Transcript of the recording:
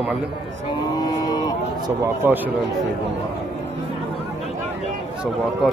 معلم؟ 17,000 يا جماعة، 17.